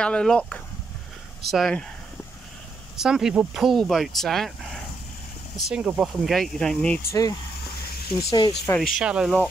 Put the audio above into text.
Shallow lock, so some people pull boats out. A single bottom gate, you don't need to. You can see it's fairly shallow lock.